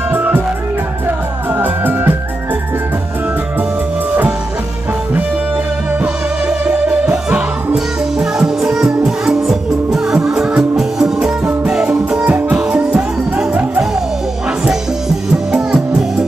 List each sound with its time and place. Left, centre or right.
0.1 s music: right
5.9 s music: right; by 11.3 s centre
11.4 s music: right
15.5 s music: centre